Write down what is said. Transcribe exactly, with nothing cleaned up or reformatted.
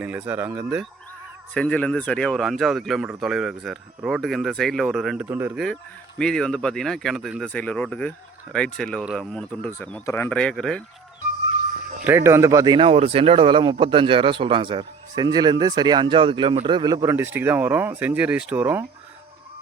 இல்லைங்களா சார்? அங்கேருந்து செஞ்சிலேருந்து சரியாக ஒரு அஞ்சாவது கிலோமீட்டர் தொலைவில் இருக்குது சார். ரோட்டுக்கு இந்த சைடில் ஒரு ரெண்டு துண்டு இருக்குது. மீதி வந்து பார்த்தீங்கன்னா கிணத்து இந்த சைடில் ரோட்டுக்கு ரைட் சைடில் ஒரு மூணு துண்டு இருக்குது சார். மொத்தம் ரெண்டரை ஏக்கரு. ரேட்டு வந்து பார்த்தீங்கன்னா ஒரு சென்டோட விலை முப்பத்தஞ்சாயிரரூவா சொல்கிறாங்க சார். செஞ்சிலேருந்து சரியாக அஞ்சாவது கிலோமீட்டர், விழுப்புரம் டிஸ்ட்ரிக் தான் வரும். செஞ்சி ரிஜிஸ்டர் வரும்.